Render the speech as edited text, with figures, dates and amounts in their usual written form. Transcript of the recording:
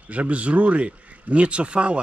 Żeby z rury nie cofała.